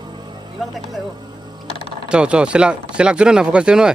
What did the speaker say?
Chau, chau, selak, selak chuna na focus te no.